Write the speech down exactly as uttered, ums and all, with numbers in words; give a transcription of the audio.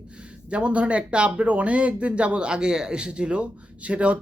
যেমন ধরেন একটা আপডেট অনেক দিন যাবৎ আগে এসেছিল, সেটা হচ্ছে।